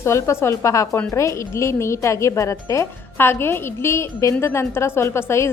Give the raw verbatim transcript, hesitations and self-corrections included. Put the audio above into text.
ಸ್ವಲ್ಪ ಸ್ವಲ್ಪ ಹಾಕೊಂಡ್ರೆ ಇಡ್ಲಿ ನೀಟಾಗಿ ಬರುತ್ತೆ. ಹಾಗೆ ಇಡ್ಲಿ ಬೆಂದ ನಂತರ ಸ್ವಲ್ಪ ಸೈಜ್.